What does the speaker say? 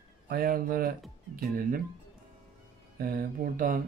Ayarlara gelelim. Buradan.